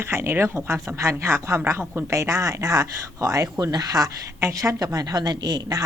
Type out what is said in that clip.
ไขในเรื่องของความสัมพันธ์ค่ะ ความรักของคุณไปได้นะคะ ขอให้คุณนะคะ action กับมันเท่านั้นเองนะคะ